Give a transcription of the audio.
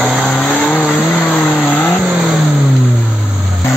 (no speech)